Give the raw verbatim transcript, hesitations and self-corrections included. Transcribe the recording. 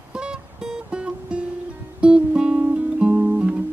(no speech)